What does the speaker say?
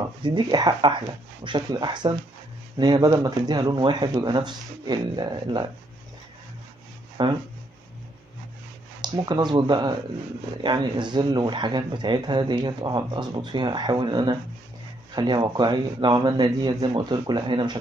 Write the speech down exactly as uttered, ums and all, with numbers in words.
بتديك ايحاء أحلى وشكل أحسن، ان هي بدل ما تديها لون واحد ويبقى نفس ال- ال light. تمام. ممكن اظبط بقى يعني الظل والحاجات بتاعتها ديت، اقعد اظبط فيها، أحاول ان أنا أخليها واقعي. لو عملنا ديت زي ما قلت لكم، لا هنا مش.